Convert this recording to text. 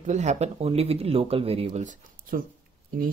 It will happen only with the local variables. So